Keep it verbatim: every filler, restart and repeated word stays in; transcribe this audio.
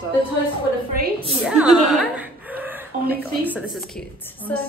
The toast for the free. Yeah. Only thing. So this is cute. So.